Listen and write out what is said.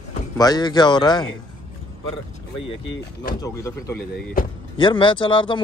भाई ये क्या हो रहा है? पर वही है कि लॉन्च होगी तो फिर तो ले जाएगी। यार मैं चला रहा था।